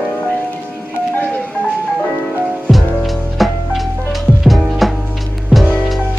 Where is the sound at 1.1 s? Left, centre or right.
Left.